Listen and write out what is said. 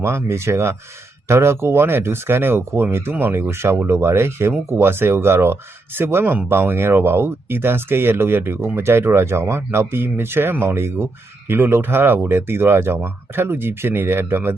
ပါ။မစ်ချယ်ကဒေါက်တာကိုဝါနဲ့အတူစကန်ထဲကိုခိုးဝင်ပြီးသူ့မောင်လေးကိုရှာဖို့လုပ်ပါတယ်။ရဲမှူးကိုဝါစက်ရုပ်ကတော့စစ်ပွဲမှာမပါဝင်ခဲ့တော့ပါဘူး။အီသန်စကိတ်ရဲ့လုပ်ရပ်တွေကိုမကြိုက်တော့တာကြောင့်ပါ။နောက်ပြီးမစ်ချယ်ရဲ့မောင်လေးကိုဒီလိုလှုပ်ထားတာကိုလည်းသိသွားတာကြောင့်ပါ။အထက်လူကြီးဖြစ်နေတဲ့အတွက်မ